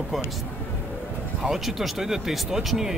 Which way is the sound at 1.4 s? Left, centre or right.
Centre.